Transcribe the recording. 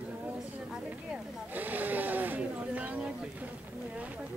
Normálně.